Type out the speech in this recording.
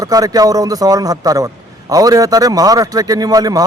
ಸರ್ಕಾರಕ್ಕೆ ಅವರು ಒಂದು ಸವಾಲನ್ನು ಹಾಕ್ತಾರೆ. ಅವತ್ತು ಅವರು ಹೇಳ್ತಾರೆ, ಮಹಾರಾಷ್ಟ್ರಕ್ಕೆ ನೀವು ಅಲ್ಲಿ.